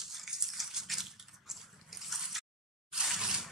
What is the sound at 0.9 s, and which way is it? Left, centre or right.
Crushing, centre.